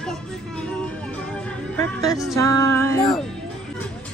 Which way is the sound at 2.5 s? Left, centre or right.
Right.